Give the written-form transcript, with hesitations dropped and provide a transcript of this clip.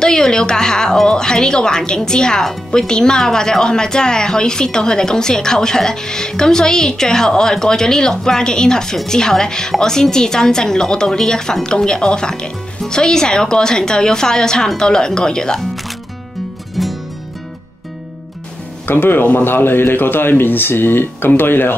都要了解下我喺呢個環境之下會點啊，或者我係咪真係可以 fit 到佢哋公司嘅 culture 呢？咁所以最後我係過咗呢六 round 嘅 interview 之後呢，我先至真正攞到呢一份工嘅 offer 嘅。所以成個過程就要花咗差唔多2個月啦。咁不如我問下你，你覺得喺面試咁多嘢你。